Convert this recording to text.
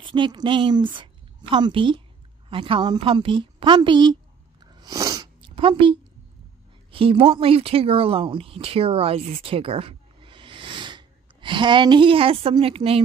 His nickname's Pumpy. I call him Pumpy. Pumpy! Pumpy. He won't leave Tigger alone. He terrorizes Tigger. And he has some nicknames.